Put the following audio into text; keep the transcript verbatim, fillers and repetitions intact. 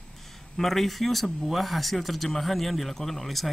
Mereview sebuah hasil terjemahan yang dilakukan oleh saya.